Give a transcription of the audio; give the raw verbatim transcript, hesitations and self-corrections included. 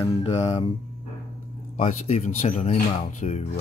And um, I even sent an email to.